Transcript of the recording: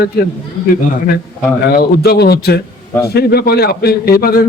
উদযাপন হচ্ছে, সেই ব্যাপারে আপনি এবারের।